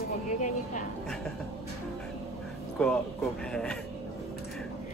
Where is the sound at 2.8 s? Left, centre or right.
Centre.